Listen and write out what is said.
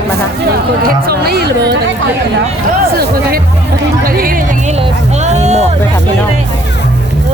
นะคะ เฮ็ดทรงนี่เลย เสื้อคนเฮ็ด อย่างนี้เลย มีหมวกด้วยค่ะพี่น้อง